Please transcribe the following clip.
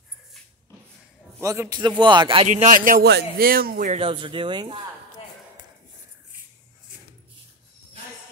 Welcome to the vlog. I do not know what them weirdos are doing.